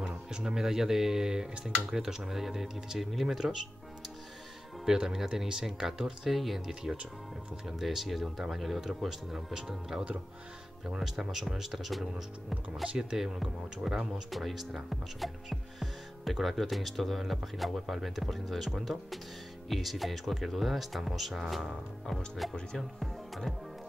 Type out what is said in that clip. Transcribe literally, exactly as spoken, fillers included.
Bueno, es una medalla de, esta en concreto es una medalla de dieciséis milímetros, pero también la tenéis en catorce y en dieciocho. En función de si es de un tamaño o de otro, pues tendrá un peso, tendrá otro. Pero bueno, esta más o menos estará sobre unos uno coma siete, uno coma ocho gramos, por ahí estará más o menos. Recordad que lo tenéis todo en la página web al veinte por ciento de descuento y si tenéis cualquier duda estamos a, a vuestra disposición, ¿vale?